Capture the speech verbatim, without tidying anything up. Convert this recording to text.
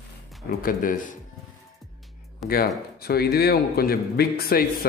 Look at this. Okay, so இதுவே உங்களுக்கு கொஞ்சம் பிக் சைஸ்.